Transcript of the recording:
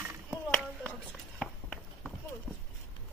Mulla on 20. Mulla on.